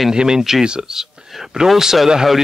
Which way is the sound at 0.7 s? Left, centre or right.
Right.